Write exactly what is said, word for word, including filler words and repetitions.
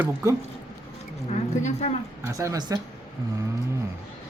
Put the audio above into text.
볶음? 아, 그냥 삶아. 아, 삶았어? 음.